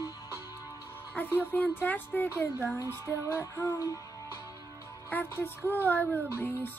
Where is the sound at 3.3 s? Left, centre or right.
Left.